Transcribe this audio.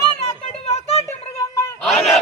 ആന, കടുവ, കാട്ടുമൃഗങ്ങൾ.